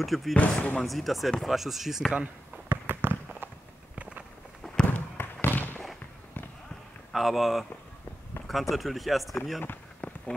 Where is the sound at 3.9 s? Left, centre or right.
Right.